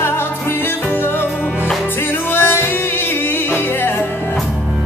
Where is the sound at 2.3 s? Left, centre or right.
Left.